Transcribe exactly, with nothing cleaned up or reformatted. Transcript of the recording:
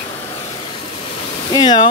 You know.